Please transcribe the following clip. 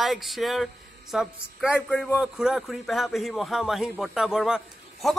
Like, share, subscribe কৰিব। খুৰা খুৰী, পেহা পেহী, মহা মাহী, বৰ্তা বৰমা।